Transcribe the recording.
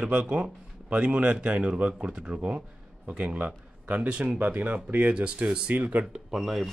ரூபாய்க்கும் 13,500 ரூபாய்க்கு கொடுத்துட்ருக்கோம். ஓகேங்களா? கண்டிஷன் பார்த்தீங்கன்னா அப்படியே just seal cut பண்ணால் எப்படி.